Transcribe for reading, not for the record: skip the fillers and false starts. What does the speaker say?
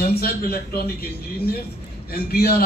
Himself electronic engineer, and B.R.